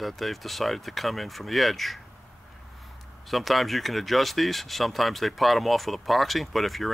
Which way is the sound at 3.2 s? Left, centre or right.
Centre.